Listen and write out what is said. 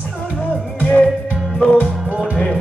사랑의 노래.